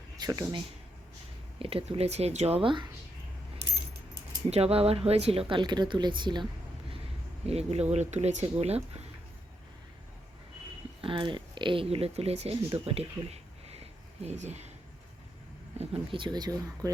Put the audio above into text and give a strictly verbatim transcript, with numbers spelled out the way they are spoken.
ছোটো মেয়ে এটা তুলেছে জবা। জবা আবার হয়েছিল, কালকেরও তুলেছিলাম। এগুলো গুলো তুলেছে গোলাপ, আর এইগুলো তুলেছে দোপাটি ফুল। এই যে এখন কিছু কিছু করে।